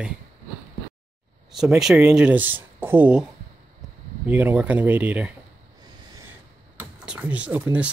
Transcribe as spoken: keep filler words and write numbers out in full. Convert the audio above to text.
So make sure your engine is cool when you're gonna work on the radiator. So we just open this.